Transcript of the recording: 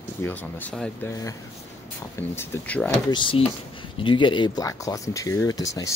Wheels on the side there. Hopping into the driver's seat. You do get a black cloth interior with this nice